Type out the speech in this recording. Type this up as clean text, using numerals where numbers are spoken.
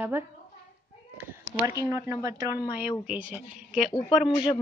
બરાબર? Working note number 3માં એવું કહે છે કે ઉપર મુજબ.